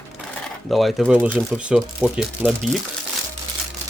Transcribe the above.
Давайте виложимо то все поки на бік.